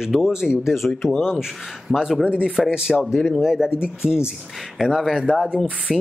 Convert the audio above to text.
12 e os 18 anos, mas o grande diferencial dele não é a idade de 15, é na verdade um fim.